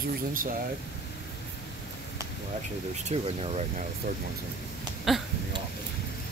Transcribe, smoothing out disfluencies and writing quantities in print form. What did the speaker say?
Inside. Well, actually, there's two in there right now. The third one's in the office.